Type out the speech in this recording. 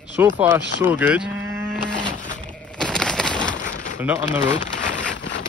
So far, so good. They're not on the road.